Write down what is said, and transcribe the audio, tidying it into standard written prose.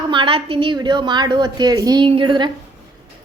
ಮಾಡತ್ತೀನಿ, video ಮಾಡು ಅಂತೇಳಿ ಹಿಂಗೆ ಹಿಡಿದ್ರೆ.